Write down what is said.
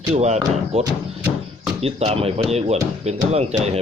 คือว่าก็กด ติดตามให้พ่อใหญ่อ้วนเป็นกำลังใจให้